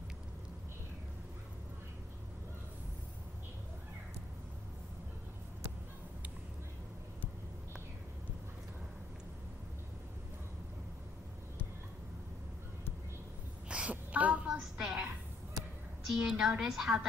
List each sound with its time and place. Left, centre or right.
13.7 s a sound: centre
14.8 s a woman's voice: centre
16.1 s a woman's voice: centre